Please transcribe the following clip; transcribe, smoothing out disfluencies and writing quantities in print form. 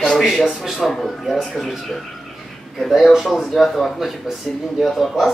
Короче, сейчас смешно будет, я расскажу тебе. Когда я ушел из девятого, ну, типа, с середины девятого класса,